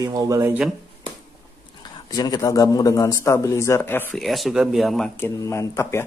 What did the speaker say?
Mobile Legend. Di sini kita gabung dengan stabilizer FPS juga biar makin mantap ya.